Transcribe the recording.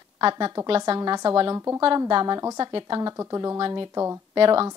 At natuklasang nasa 80 karamdaman o sakit ang natutulungan nito. Pero ang